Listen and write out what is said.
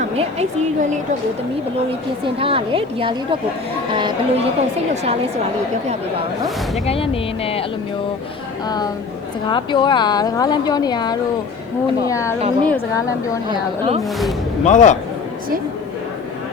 မယ်အဲ့စီးရီးလေးအတွက်ကိုသမီးဘယ်လိုတွေပြင်ဆင်ထားရလဲဒီဟာလေးအတွက်ကိုဘယ်လိုရင်ခုန်စိတ်လှုပ်ရှားလဲဆိုတာလေးကိုပြောပြပေးပါအောင်နော်။ ရကန်ရက်နေနေအဲ့လိုမျိုးအာစကားပြောတာစကားလမ်းပြောနေရတို့ငိုနေရတို့မမေကိုစကားလမ်းပြောနေရတို့အဲ့လိုမျိုးလေး မက ရှင်။